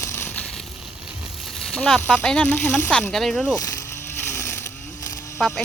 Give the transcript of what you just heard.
บักหลาปรับไอ้นั่นมันให้มันสั่นก็ได้แล้วลูก ปรับไอ้